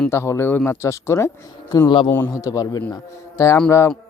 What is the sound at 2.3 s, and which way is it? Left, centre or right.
Speech, left.